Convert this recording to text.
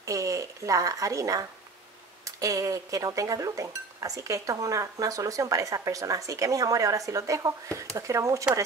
la harina que no tenga gluten. Así que esto es una solución para esas personas. Así que, mis amores, ahora sí los dejo. Los quiero mucho.